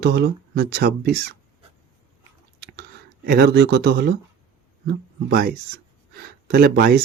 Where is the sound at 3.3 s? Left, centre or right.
Right.